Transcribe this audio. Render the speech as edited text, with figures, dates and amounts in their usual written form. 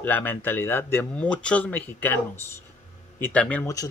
La mentalidad de muchos mexicanos y también muchos.